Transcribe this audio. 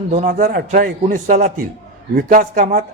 2018-19 सालातील विकास कामात.